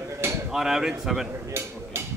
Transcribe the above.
Our average 7. Okay.